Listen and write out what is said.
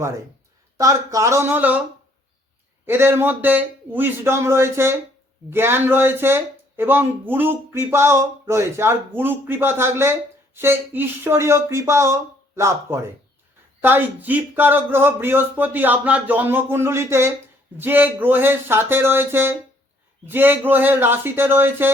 পারে। তার কারণ হলো এদের মধ্যে উইজডম রয়েছে, জ্ঞান রয়েছে এবং গুরু কৃপাও রয়েছে। আর গুরু কৃপা থাকলে সে ঈশ্বরীয় কৃপাও লাভ করে। তাই জীবকারক গ্রহ বৃহস্পতি আপনার জন্মকুণ্ডলিতে যে গ্রহের সাথে রয়েছে, যে গ্রহের রাশিতে রয়েছে।